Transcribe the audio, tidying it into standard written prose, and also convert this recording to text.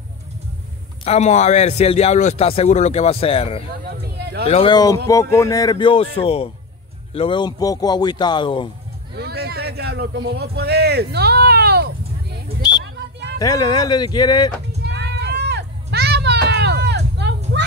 Vamos a ver si el diablo está seguro de lo que va a hacer. Lo veo un poco nervioso. Lo veo un poco agüitado. No inventé, diablo, como vos podés. ¡No! Dele, dele si quiere. ¡Vamos!